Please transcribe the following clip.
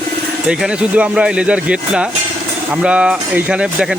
এইখানে শুধু আমরা লেজার গেট না, আমরা এইখানে দেখেন।